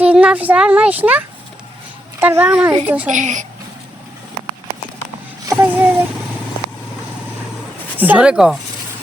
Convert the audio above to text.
তুই নাফিস আর মারিস না, তারপর আমার দোষ হবে না। তারপর জোরে ক।